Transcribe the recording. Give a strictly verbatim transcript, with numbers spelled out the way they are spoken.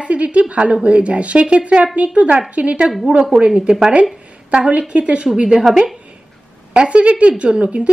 Acidity ভালো হয়ে যায়। সেক্ষেত্রে আপনি একটু দারচিনিটা গুঁড়ো করে নিতে পারেন, তাহলে খেতে সুবিধে হবে। অ্যাসিডিটির জন্য কিন্তু।